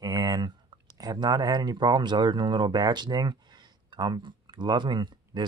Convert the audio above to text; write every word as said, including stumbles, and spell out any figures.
And have not had any problems other than a little batch thing. I'm loving this.